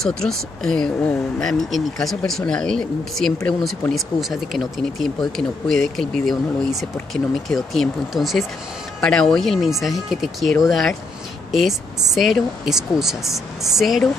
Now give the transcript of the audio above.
Nosotros, en mi caso personal, siempre uno se pone excusas de que no tiene tiempo, de que no puede, que el video no lo hice porque no me quedó tiempo. Entonces, para hoy el mensaje que te quiero dar es cero excusas, cero.